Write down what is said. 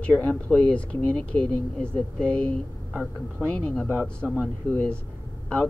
Your employee is communicating is that they are complaining about someone who is out.